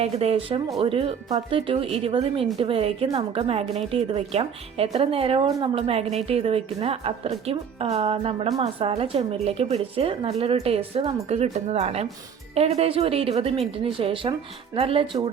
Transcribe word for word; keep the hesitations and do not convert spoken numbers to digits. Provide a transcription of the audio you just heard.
ഏകദേശം ഒരു പത്ത് ടു ഇരുപത് മിനിറ്റ് വരേക്കും നമുക്ക് മാഗ്നേറ്റ് ചെയ്ത് വെക്കാം. എത്ര നേരമാണ് നമ്മൾ മാഗ്നേറ്റ് ചെയ്ത് വെക്കുന്നത്, അത്രയ്ക്കും നമ്മുടെ മസാല ചെമ്മീനിലേക്ക് പിടിച്ച് നല്ലൊരു ടേസ്റ്റ് നമുക്ക് കിട്ടുന്നതാണ്. ഏകദേശം ഒരു ഇരുപത് മിനിറ്റിന് ശേഷം നല്ല ചൂട്.